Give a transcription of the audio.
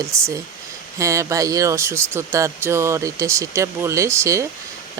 ফেলছে। হ্যাঁ, ভাইয়ের অসুস্থতার জ্বর এটা সেটা বলে সে।